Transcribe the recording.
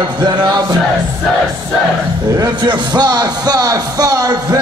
Then I'm 6, 6, 6. If you're 5, 5, 5, then.